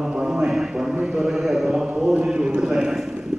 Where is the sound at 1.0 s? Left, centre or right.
Centre.